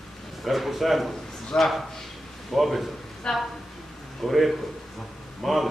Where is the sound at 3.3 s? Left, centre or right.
Centre.